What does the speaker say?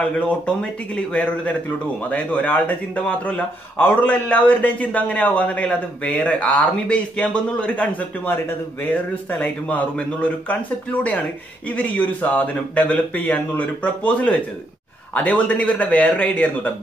ആളുകൾ ഓട്ടോമാറ്റിക്കലി വേറൊരു തരത്തിലോട്ട് പോകും. അതായത് ഒരാളുടെ ചിന്ത മാത്രമല്ല, അവിടെയുള്ള എല്ലാവരുടെയും ചിന്ത അങ്ങനെ ആവുകയെന്നുണ്ടെങ്കിൽ അത് വേറെ army base camp എന്നുള്ള ഒരു കൺസെപ്റ്റ് മാറിയിട്ട് അത് വേറൊരു സ്ഥലമായിട്ട് മാറും എന്നുള്ളൊരു കൺസെപ്റ്റിലൂടെയാണ് ഇവർ ഈ ഒരു സാധനം ഡെവലപ്പ് ചെയ്യാൻ എന്നുള്ളൊരു പ്രപ്പോസൽ വെച്ചത്. അതേപോലെ തന്നെ ഇവരുടെ വേറൊരു ഐഡിയ ആയിരുന്നു കേട്ടോ.